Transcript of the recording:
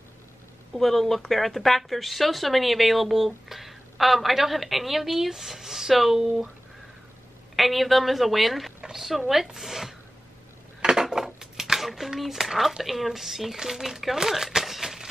Little look there at the back. There's so many available. I don't have any of these, so any of them is a win. So let's open these up and see who we got.